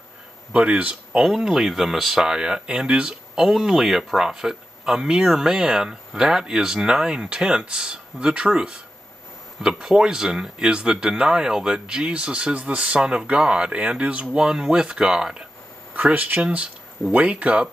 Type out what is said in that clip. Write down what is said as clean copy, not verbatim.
but is only the Messiah and is only a prophet, a mere man, that is 9/10 the truth. The poison is the denial that Jesus is the Son of God and is one with God. Christians, wake up.